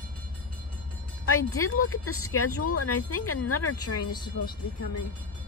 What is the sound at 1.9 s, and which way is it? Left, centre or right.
Speech, left.